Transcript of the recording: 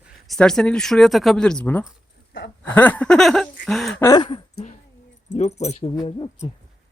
İstersen Elif şuraya takabiliriz bunu. Yok, başka bir yer yok ki.